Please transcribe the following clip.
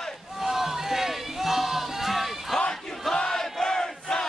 Occupy Burnside!